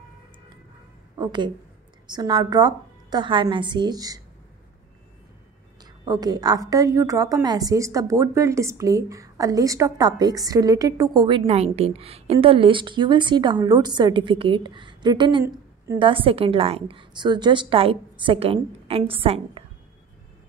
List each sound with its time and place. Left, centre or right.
1.1 s a woman's voice: centre
6.0 s a woman's voice: centre